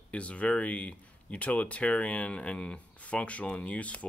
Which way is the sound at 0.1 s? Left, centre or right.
Left.